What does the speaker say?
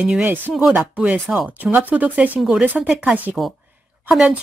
메뉴의 신고 납부에서 종합소득세 신고를 선택하시고 화면.